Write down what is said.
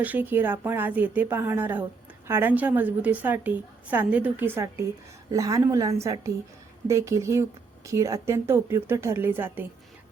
अशी खीर आपण आज येथे पाहणार आहोत. हाडांच्या मजबूतीसाठी, सांधेदुखीसाठी, लहान मुलांसाठी देखील ही खीर अत्यंत उपयुक्त ठरली जाते.